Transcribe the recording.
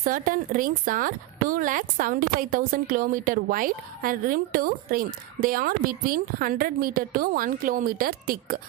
Certain rings are 2,75,000 km wide and rim to rim. They are between 100 meter to 1 kilometer thick.